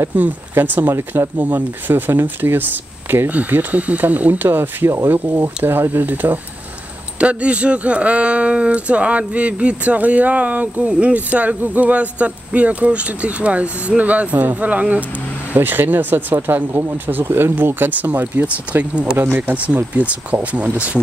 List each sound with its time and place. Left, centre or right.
0.1 s speech: right
0.9 s speech: right
1.4 s speech: right
7.2 s speech: right